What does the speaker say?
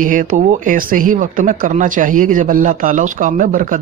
है तो वो ऐसे ही वक्त में करना चाहिए कि जब अल्लाह ताला उस काम में बरकत।